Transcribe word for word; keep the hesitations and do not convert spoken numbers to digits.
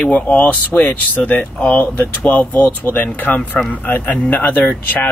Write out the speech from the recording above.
They will all switch so that all the twelve volts will then come from a, another chassis.